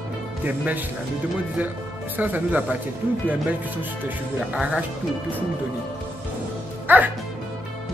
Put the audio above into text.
Tes mèches là. Le démon disait, ça nous appartient. Toutes les mèches qui sont sur tes cheveux là, arrache tout, tout faut nous donner. Ah!